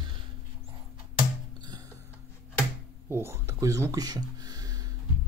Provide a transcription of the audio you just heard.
Ох, такой звук еще.